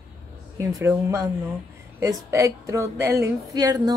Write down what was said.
Infrahumano, espectro del infierno.